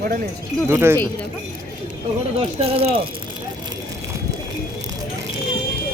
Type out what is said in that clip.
দুটোই। দুটো নিয়েছে, এই যে দেখো। 10 টাকা দাও।